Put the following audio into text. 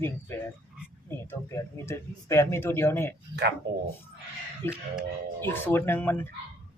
วิ่ง8นี่ตัว8มีตัว8มีตัวเดียวนี่ ครับปู อีก โอ้ อีกสูตรหนึ่งมัน